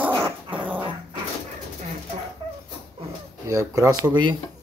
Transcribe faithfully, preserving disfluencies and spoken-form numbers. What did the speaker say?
ये अब क्रॉस हो गई है।